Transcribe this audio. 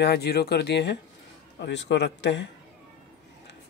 यहाँ जीरो कर दिए हैं। अब इसको रखते हैं।